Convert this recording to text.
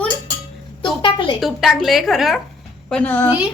तूप टाकले. तूप टाकले खरं, पण.